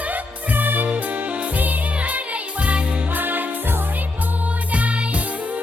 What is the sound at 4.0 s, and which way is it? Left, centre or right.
Music, right.